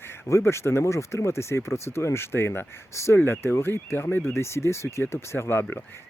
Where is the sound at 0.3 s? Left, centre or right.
Left.